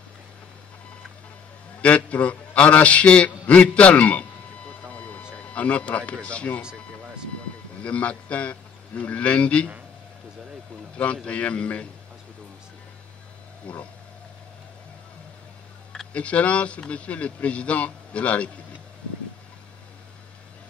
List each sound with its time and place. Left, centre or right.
1.8 s a man's voice: left
4.8 s a sound: left
5.3 s a man's voice: left
7.8 s a man's voice: left
11.2 s a man's voice: left
13.7 s a man's voice: left
16.1 s a man's voice: left